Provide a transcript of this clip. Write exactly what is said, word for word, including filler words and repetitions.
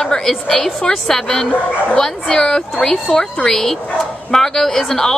Number is A four seven one zero three four three. Margot is an all